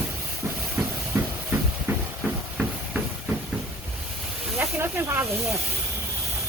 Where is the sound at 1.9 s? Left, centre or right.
Right.